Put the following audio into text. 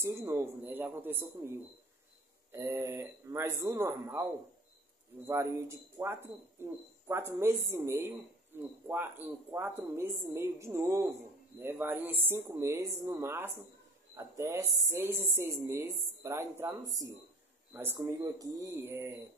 Cio de novo, né? Já aconteceu comigo. Mas o normal, eu vario de 4 em 4 meses e meio, em 4 meses e meio de novo, né? Varia em 5 meses no máximo, até 6 em 6 meses para entrar no cio. Mas comigo aqui,